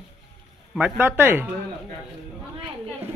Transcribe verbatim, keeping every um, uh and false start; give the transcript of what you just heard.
មិនដុតទេ។